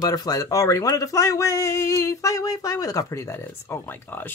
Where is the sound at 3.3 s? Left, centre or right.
Left.